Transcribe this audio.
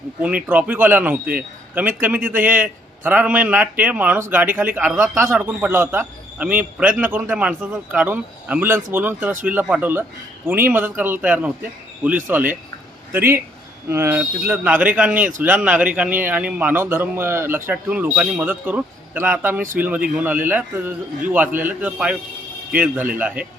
कोणी ट्रॉफिकवाल्या नव्हते. कमीत कमी तिथं हे थरारमय नाट्य, माणूस गाडीखाली अर्धा तास अडकून पडला होता. आम्ही प्रयत्न करून त्या माणसाचं काढून ॲम्ब्युलन्स बोलून त्याला सिव्हिलला पाठवलं. कोणीही मदत करायला तयार नव्हते पोलीसवाले. तरी तिथल्या नागरिकांनी, सुजाण नागरिकांनी आणि मानव धर्म लक्षात ठेवून लोकांनी मदत करून त्याला आता मी सिव्हिलमध्ये घेऊन आलेला आहे. तर जीव वाचलेला आहे, त्याचा पाय केस झालेला आहे.